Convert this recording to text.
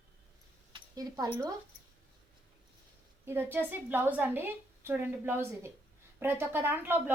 ఇది పళ్ళు. ఇది వచ్చేసి బ్లౌజ్ అండి. చూడండి బ్లౌజ్ ఇది. ప్రతి ఒక్క దాంట్లో.